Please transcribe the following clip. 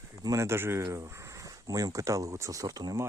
У мене навіть в моєму каталогу цього сорту немає.